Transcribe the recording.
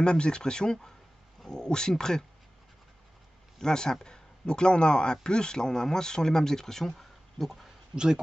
Mêmes expressions au signe près. Bien simple. Donc là, on a un plus, là, on a un moins, ce sont les mêmes expressions. Donc, vous avez